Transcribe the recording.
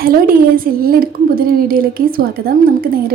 Hello dears, എല്ലാവർക്കും പുതിയൊരു വീഡിയോയിലേക്ക് സ്വാഗതം. നമുക്ക് നേരെ